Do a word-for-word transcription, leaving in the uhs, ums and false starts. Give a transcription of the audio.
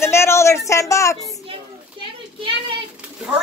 The middle, there's ten bucks. Get it, get it, get it.